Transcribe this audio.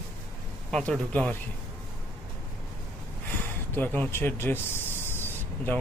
মাত্র ঢুকলাম আর কি। তো এখন হচ্ছে ড্রেস জামা।